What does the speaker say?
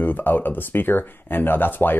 Move out of the speaker, and that's why.